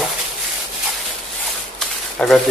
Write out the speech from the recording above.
I read